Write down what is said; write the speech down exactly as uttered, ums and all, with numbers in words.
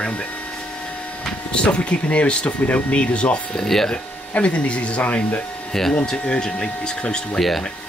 Around it. Stuff we keep in here is stuff we don't need as often. Yeah. Everything is designed that if Yeah. you want it urgently, it's close to where Yeah. you want it.